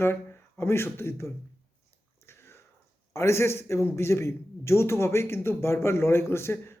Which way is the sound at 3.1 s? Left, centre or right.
Left.